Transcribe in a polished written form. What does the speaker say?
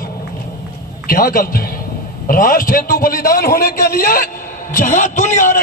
क्या गलत है? राष्ट्र हेतु बलिदान होने के लिए जहां दुनिया।